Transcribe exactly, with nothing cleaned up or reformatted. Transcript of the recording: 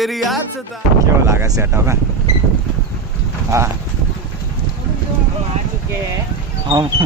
केवल लगा सेटअप है। हाँ हम।